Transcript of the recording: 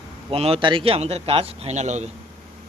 15 তারিখে আমাদের কাজ ফাইনাল হবে।